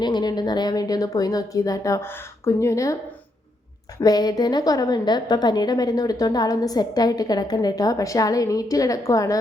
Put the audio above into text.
എങ്ങനെയുണ്ടെന്ന് അറിയാൻ വേണ്ടി ഒന്ന് പോയി നോക്കിയതാട്ടോ. കുഞ്ഞിന് വേദന കുറവുണ്ട്. ഇപ്പം പനിയുടെ മരുന്ന് കൊടുത്തോണ്ട് ആളൊന്ന് സെറ്റായിട്ട് കിടക്കണ്ട കേട്ടോ. പക്ഷെ ആൾ എണീറ്റ് കിടക്കുവാണ്.